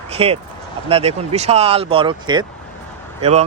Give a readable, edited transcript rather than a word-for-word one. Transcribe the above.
ক্ষেত, আপনারা দেখুন বিশাল বড় ক্ষেত এবং।